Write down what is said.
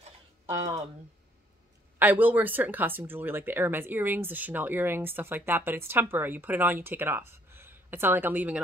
I will wear certain costume jewelry like the Hermes earrings, the Chanel earrings, stuff like that, but it's temporary. You put it on, you take it off. It's not like I'm leaving it